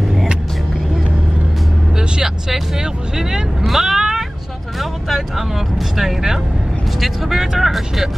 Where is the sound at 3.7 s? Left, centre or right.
Centre.